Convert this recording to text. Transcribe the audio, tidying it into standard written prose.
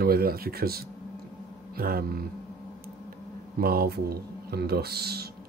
Whether that's because Marvel and us.